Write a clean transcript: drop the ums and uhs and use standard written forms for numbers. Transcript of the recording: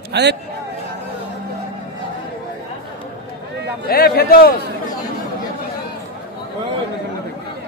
এ Ferdous.